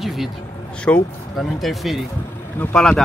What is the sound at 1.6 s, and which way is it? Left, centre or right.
Speech, centre.